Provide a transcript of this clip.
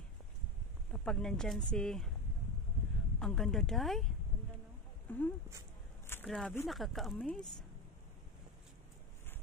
Kapag nandyan si... Ang ganda, day. Ganda, no? Grabe, nakaka-amaze.